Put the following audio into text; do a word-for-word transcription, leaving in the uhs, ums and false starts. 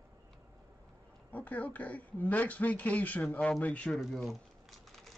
Okay, okay. Next vacation, I'll make sure to go.